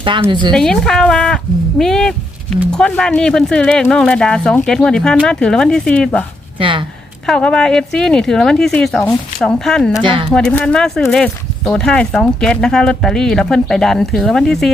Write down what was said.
ตามซื่อ ได้ยินข่าวว่า มีคนบ้านนี้เพิ่นซื้อเลขน้องระดา27งวดที่ผ่านมาถือรางวัลที่4บ่ ๆจ้า เท่ากับว่า FC นี่ถือรางวัลที่4สองท่านนะคะ จ้ะ งวดที่ผ่านมาซื้อเลขตัวท้าย27นะคะลอตเตอรี่แล้วเพิ่นไปดันถือรางวัลที่4